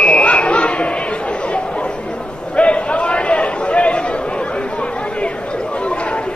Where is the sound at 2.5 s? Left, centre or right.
Left.